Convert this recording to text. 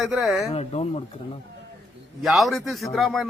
ಇದ್ರೆ ಡೌನ್ ಮಾಡ್ತೀರಣ್ಣ. ಯಾವ ರೀತಿ ಸಿದ್ದರಾಮಯ್ಯ.